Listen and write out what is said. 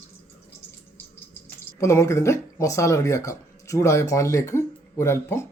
അപ്പോൾ നമ്മൾക്കിതിന്റെ മസാല റെഡിയാക്കാം. ചൂടായ പാനിലേക്ക് ഒരല്പം